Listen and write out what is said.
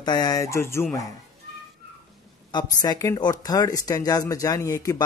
बताया है जो जू में है। अब सेकंड और थर्ड स्टैंजाज में जानिए कि।